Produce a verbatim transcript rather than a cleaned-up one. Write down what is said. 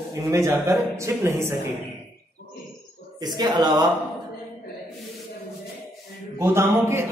इनमें जाकर छिप नहीं सके। इसके अलावा गोदामों के।